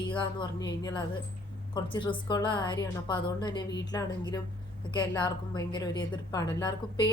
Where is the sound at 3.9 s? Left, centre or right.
Centre.